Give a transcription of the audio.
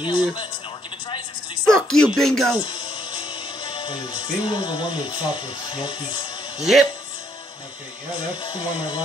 But Snorky betrays us because he's Fuck you, Bingo! Is Bingo the one that fought with Snorky? Yep. Okay, yeah, that's the one I like.